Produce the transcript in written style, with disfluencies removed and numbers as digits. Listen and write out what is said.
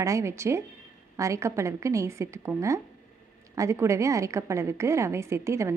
கடாய் வச்சு அரை கப் அளவுக்கு நெய் சேர்த்துக்கோங்க. அது கூடவே அரை கப் அளவுக்கு ரவை சேர்த்து இதை வந்து